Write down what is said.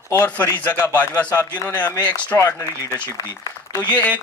और फरीद ज़का बाजवा साहब, जिन्होंने हमें extra ordinary leadership दी। तो ये एक।